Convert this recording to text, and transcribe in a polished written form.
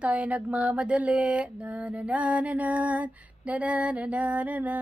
Tayo nagmamadali. Na na na na na na na na na na.